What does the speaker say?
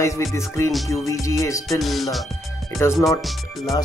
With the screen QVGA, still it does not last.